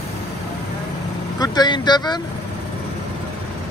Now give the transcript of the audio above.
Good day in Devon.